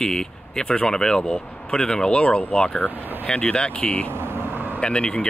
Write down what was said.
Key, if there's one available, put it in a lower locker, hand you that key, and then you can get